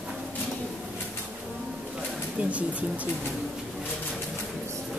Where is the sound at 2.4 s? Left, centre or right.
Right.